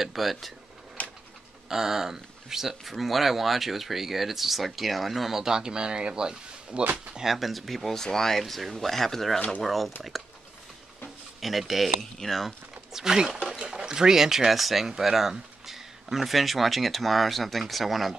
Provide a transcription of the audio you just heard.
But from what I watched, it was pretty good. It's just like, you know, a normal documentary of like what happens in people's lives or what happens around the world, like in a day, you know. It's pretty interesting, but I'm gonna finish watching it tomorrow or something because I want to.